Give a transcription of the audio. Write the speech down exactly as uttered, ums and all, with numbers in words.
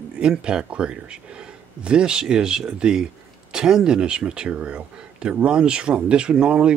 impact craters. This is the tendinous material that runs from, this would normally